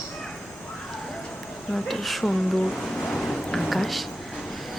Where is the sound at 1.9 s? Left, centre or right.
Centre.